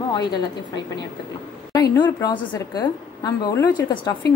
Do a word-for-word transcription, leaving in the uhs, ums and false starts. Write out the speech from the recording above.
Oil எல்லாத்தையும் fry பண்ணி எடுத்துக்கலாம். அப்புறம் இன்னொரு ப்ராசஸ் இருக்குது. நம்ம உள்ளே வச்சிருக்க ஸ்டஃபிங்.